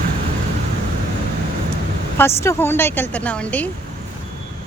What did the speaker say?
First హోండాకి వెళ్తున్నామండి.